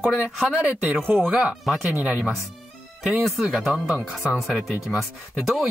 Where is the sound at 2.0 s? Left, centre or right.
Right.